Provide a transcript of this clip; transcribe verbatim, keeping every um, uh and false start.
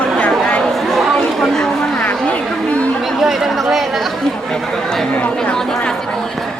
อยากได้ คนโทรมาหาพี่ก็มี ไม่ย่อยได้ไม่ต้องแลกแล้ว ไปนอนที่คาสิโนเลยนะ